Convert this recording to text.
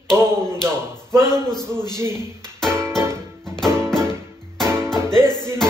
Um, dois, vamos fugir desse.